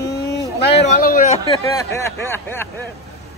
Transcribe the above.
Anai ruă lu yơh.